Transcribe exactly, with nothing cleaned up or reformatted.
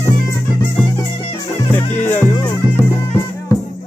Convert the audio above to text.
ସେଠି।